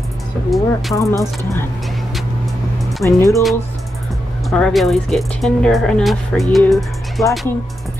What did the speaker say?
So we're almost done. When noodles or raviolis get tender enough for you liking,